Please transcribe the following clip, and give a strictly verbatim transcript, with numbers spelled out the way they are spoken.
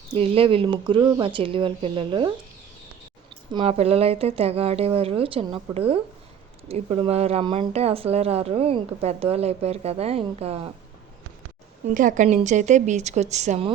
వీళ్ళే వీళ్ళు ముగ్గురు మా చెల్లి వాళ్ళ పిల్లలు. మా పిల్లలు అయితే తెగ ఆడేవారు చిన్నప్పుడు. ఇప్పుడు రమ్మంటే అసలే రారు, ఇంకా పెద్దవాళ్ళు అయిపోయారు కదా. ఇంకా ఇంకా అక్కడి నుంచి అయితే బీచ్కి వచ్చేసాము.